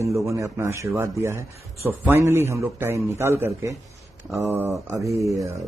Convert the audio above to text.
लोगों ने अपना आशीर्वाद दिया है। सो फाइनली हम लोग टाइम निकाल करके अभी।